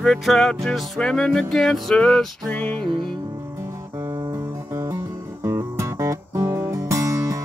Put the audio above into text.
River trout just swimming against the stream.